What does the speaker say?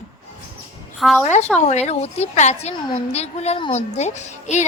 হাওড়া শহরের অতি প্রাচীন মন্দিরগুলোর মধ্যে এই।